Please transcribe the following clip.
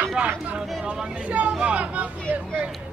Sock, son. That's all I need, my sock.